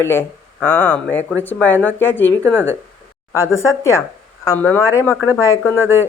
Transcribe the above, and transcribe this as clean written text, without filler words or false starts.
ആ അമ്മയെക്കുറിച്ച് ഭയം നോക്കിയാ ജീവിക്കുന്നത്. അത് സത്യ. അമ്മമാരെ മക്കൾ ഭയക്കുന്നത്.